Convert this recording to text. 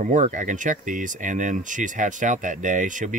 From work, I can check these, and then she's hatched out that day. She'll be